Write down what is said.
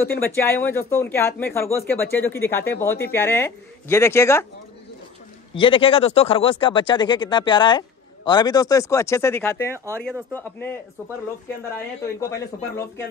दो तीन बच्चे आए हुए हैं दोस्तों, उनके हाथ में खरगोश के बच्चे जो कि दिखाते हैं, बहुत ही प्यारे हैं। ये देखिएगा दोस्तों, खरगोश का बच्चा देखिए कितना प्यारा है। और अभी दोस्तों इसको अच्छे से दिखाते हैं। और ये दोस्तों अपने सुपर लोफ के अंदर आए हैं, तो इनको पहले सुपर लोफ के